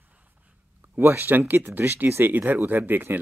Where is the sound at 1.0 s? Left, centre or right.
Right.